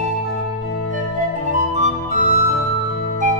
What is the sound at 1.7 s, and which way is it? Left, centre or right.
Music, right.